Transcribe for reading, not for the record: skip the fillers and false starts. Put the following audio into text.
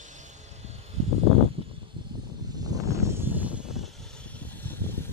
(no speech)